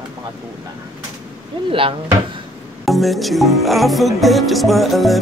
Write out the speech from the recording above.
Mga tuna. Yun lang. I met you, I forget just why I left.